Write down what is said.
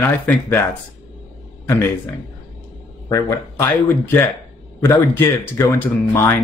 I think that's amazing, right? What I would give to go into the mind